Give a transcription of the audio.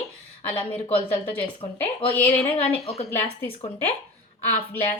అలా మీరు కొలతలతో చేసుకుంటే ఏదైనా కానీ ఒక గ్లాస్ తీసుకుంటే హాఫ్ గ్లాస్.